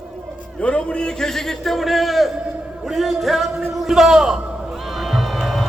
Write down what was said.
여러분이 계시기 때문에 우리 대한민국이다.